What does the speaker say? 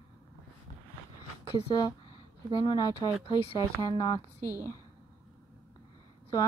Because then when I try to place it, I cannot see. So